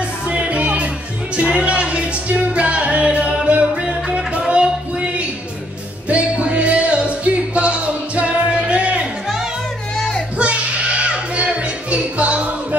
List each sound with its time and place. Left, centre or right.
0.3 s music: right
10.4 s music: right